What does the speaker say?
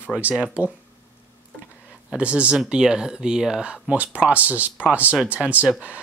For example. Now, this isn't the most processor intensive